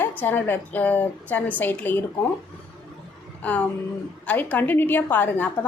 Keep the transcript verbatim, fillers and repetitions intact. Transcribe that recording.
Channel channel சைட்டில் இருக்கும். அது கண்டினியூட்டியாக பாருங்கள், அப்போ தான்.